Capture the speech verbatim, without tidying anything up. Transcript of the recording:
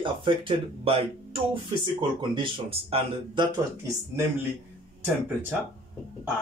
Affected by two physical conditions, and that one is namely temperature.